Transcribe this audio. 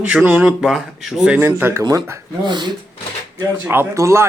Şunu unutma. Şu senin takımın. Ne vaziyet? Gerçekten. Abdullah.